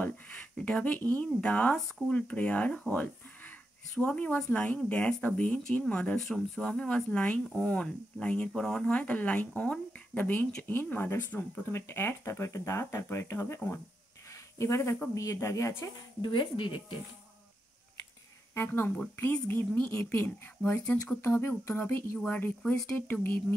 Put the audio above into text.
এটা হবে in the school prayer hall. Swami was lying dash the bench in mother's room. Swami was lying on, lying এর পর on হয়, তাহলে lying on the bench in mother's room. প্রথমে একটা at, তারপর একটা দা, তারপর একটা হবে অন। এবারে দেখো, বি এর দাগে আছে do as directed. 1 number, "Please give me a pen." Voice change করতে হবে, উত্তর হবে, "You are requested to give me."